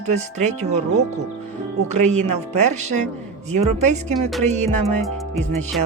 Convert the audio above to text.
23 року Україна вперше з європейськими країнами відзначала.